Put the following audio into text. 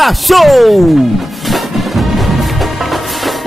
Show!